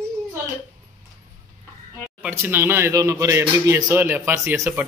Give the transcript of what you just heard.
சொல்லு. படிச்சிருந்தாங்கன்னா ஏதோ ஒன்று போகிற எம்பிபிஎஸ்ஸோ இல்லை எஃப்ஆர்சிஎஸ்ஸோ.